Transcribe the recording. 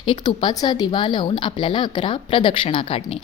एक तुपाचा दिवा लावून आपल्याला 11 प्रदक्षिणा काढणे.